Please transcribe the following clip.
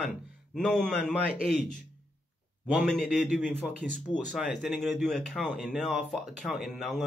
No man my age. One minute they're doing fucking sports science, then they're gonna do accounting, then oh fuck accounting, now I'm